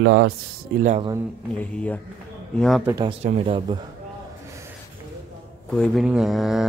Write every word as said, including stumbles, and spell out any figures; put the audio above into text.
Class eleven यही है। यहाँ पे टेस्ट है मेरा, अब कोई भी नहीं है।